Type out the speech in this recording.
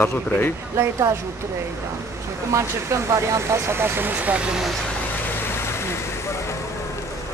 Etajul 3? La etajul 3, da. Și acum încercăm varianta asta ca să nu spargem ăsta.